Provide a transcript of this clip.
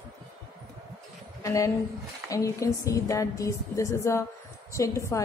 And you can see that this is a checked file.